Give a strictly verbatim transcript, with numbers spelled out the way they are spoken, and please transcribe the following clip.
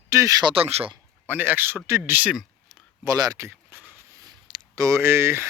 শতাংশ, মানে একষট্টি ডিসিম বলে আর কি। তো এই।